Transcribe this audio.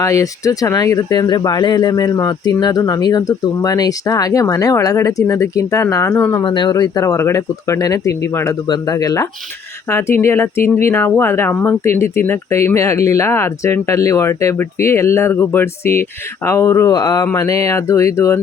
ಎಷ್ಟು ಚೆನ್ನಾಗಿರುತ್ತೆ ಅಂದರೆ ಬಾಳೆ ಎಲೆ ಮೇಲೆ ತಿನ್ನೋದು ನಮಗಂತೂ ತುಂಬಾ ಇಷ್ಟ. ಹಾಗೆ ಮನೆ ಒಳಗಡೆ ತಿನ್ನೋದಕ್ಕಿಂತ ನಾನು ನಮ್ಮ ಮನೆಯವರು ಈ ಥರ ಹೊರಗಡೆ ಕುತ್ಕೊಂಡೇ ತಿಂಡಿ ಮಾಡೋದು ಬಂದಾಗೆಲ್ಲ. ತಿಂಡಿ ಎಲ್ಲ ತಿಂದ್ವಿ ನಾವು. ಆದರೆ ಅಮ್ಮಂಗೆ ತಿಂಡಿ ತಿನ್ನೋಕ್ಕೆ ಟೈಮೇ ಆಗಲಿಲ್ಲ, ಅರ್ಜೆಂಟಲ್ಲಿ ಹೊರಟೇ ಬಿಟ್ವಿ. ಎಲ್ಲರಿಗೂ ಬಡಿಸಿ ಅವರು ಮನೆ ಅದು ಇದು.